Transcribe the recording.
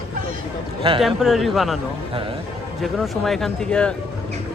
হ্যাঁ। টেম্পোরারি বানানো। হ্যাঁ। যে কোনো সময় এখান থেকে।